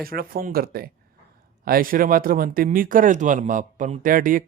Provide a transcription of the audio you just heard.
Aishwarya phone करते. ऐश्वर्या मात्र म्हणते, मी करेल तुम्हाला माफ, पण त्यासाठी एक.